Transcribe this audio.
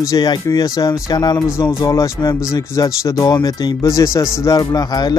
Yakun yasaymiz. Kanalimizdan uzoqlashmay, bizni kuzatishda davom eting. Biz esa sizlar bilan xayrlashamiz.